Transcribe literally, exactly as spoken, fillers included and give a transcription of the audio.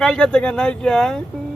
কালকে থেকে নাই কে।